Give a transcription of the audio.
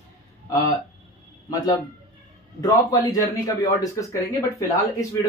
मतलब ड्रॉप वाली जर्नी का भी और डिस्कस करेंगे, बट फिलहाल इस वीडियो।